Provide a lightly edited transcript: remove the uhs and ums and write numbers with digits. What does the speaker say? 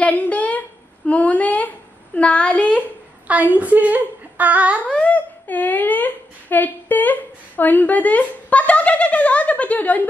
2 3 4 5 6 7 8 9 10. Okay okay okay, പറ്റൂല.